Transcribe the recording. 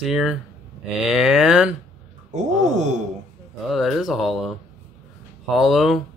Here. And... Ooh. Oh, that is a holo. Holo.